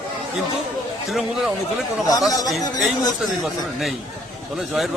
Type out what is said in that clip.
কিন্তু তৃণমূলের অনুকূলে কোনো বাতাস এই মুহূর্তে নির্বাচনে নেই। ফলে জয়ের।